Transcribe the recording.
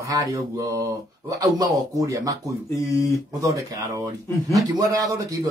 Harĩa ũguo aumaga o kũrĩa Makũyũ gũthondekaga rori, akĩmwĩra ndagathondeke indo.